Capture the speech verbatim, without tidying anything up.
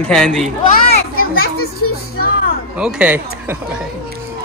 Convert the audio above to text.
Candy. What? The rest is too strong. Okay.